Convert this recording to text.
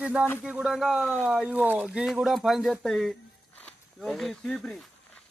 దానికి కూడా ఇగో గీ కూడా పని చేస్తాయి. ఇగో గీ చీపురి.